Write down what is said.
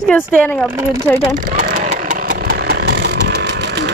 Just standing up the entire time.